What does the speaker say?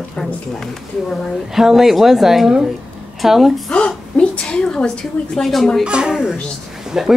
I was late. You were late. How late was I? How late? Me too. I was 2 weeks late on my first. We